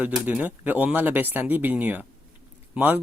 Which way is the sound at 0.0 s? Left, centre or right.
Right.